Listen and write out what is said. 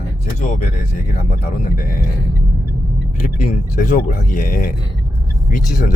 제조업에 대해서 얘기를 한번 다뤘는데 필리핀 제조업을 하기에 위치 선정.